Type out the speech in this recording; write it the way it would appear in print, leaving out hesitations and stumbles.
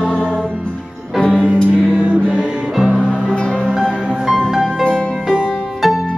With you may rise.